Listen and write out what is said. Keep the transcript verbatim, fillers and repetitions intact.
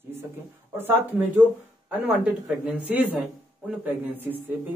जी सकें और साथ में जो अनवांटेड प्रेगनेंसीज हैं उन प्रेगनेंसीज से भी।